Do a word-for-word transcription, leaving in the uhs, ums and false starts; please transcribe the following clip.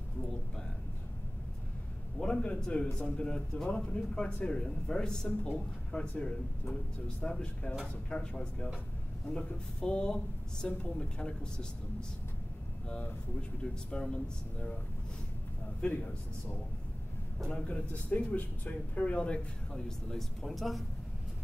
Broadband. What I'm gonna do is I'm gonna develop a new criterion, a very simple criterion to, to establish chaos or characterize chaos, and look at four simple mechanical systems uh, for which we do experiments, and there are uh, videos and so on. And I'm gonna distinguish between periodic, I'll use the laser pointer,